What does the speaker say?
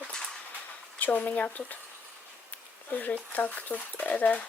Что у меня тут лежит? Так, тут это.